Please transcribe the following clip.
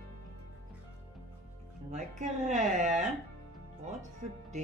Lekker hè? Wat.